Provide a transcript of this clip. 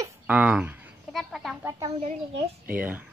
Kita potong-potong dulu guys. Iya.